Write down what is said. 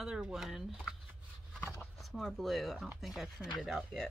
Another one. It's more blue. I don't think I printed it out yet.